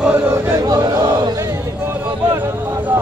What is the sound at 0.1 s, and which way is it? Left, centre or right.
Chant, right.